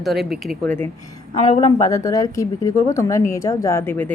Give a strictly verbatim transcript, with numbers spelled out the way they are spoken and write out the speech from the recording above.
দরে বিক্রি করে দিন। আমরা বললাম বাজার দরে আর কী বিক্রি করবো, তোমরা নিয়ে যাও, যা দেবে দেবে।